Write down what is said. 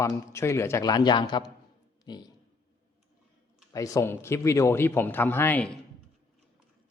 ความช่วยเหลือจากร้านยางครับ นี่ ไปส่งคลิปวิดีโอที่ผมทำให้